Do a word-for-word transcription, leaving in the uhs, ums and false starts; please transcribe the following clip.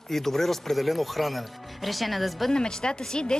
И добре разпределено хранене. Решена да сбъдне мечтата си,